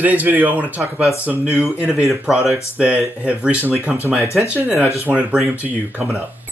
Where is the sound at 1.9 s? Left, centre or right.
Centre.